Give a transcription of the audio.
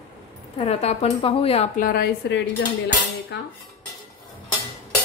तर आता आपण पाहूया आपला राईस रेडी झालेला आहे का.